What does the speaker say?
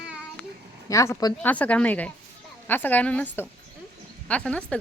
असं पण असं गाणं आहे काय? असं गाणं नसतं, असं नसतं.